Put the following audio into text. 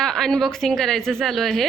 Unboxing करायचं चालू आहे.